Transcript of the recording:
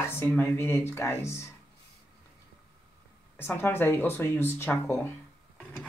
In my village, guys. Sometimes I also use charcoal.